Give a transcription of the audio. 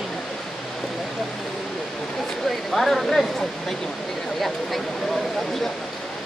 Thank you.